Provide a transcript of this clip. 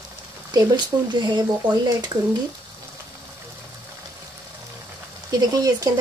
Table spoon जो है वो ऑयल ऐड करूँगी। ये देखें, ये इसके अंदर।